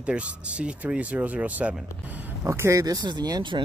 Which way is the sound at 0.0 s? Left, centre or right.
Centre.